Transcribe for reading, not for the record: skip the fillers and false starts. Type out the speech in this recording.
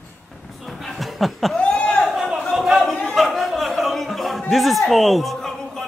This is fault.